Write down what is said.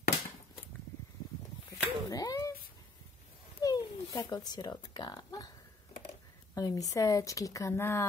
I tak od środka. Mamy miseczki, kanapki.